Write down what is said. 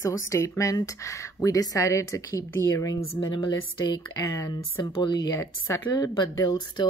So statement, we decided to keep the earrings minimalistic and simple yet subtle, but they'll still